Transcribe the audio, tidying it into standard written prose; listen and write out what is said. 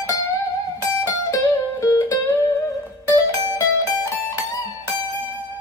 (no speech)